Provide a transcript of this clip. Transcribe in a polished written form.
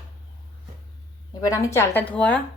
এবার আমি চালটা ধোয়া।